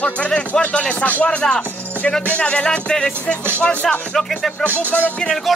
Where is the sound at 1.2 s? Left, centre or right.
Centre.